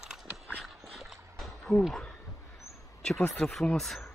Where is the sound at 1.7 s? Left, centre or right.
Centre.